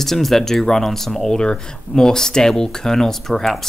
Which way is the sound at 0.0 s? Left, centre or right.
Centre.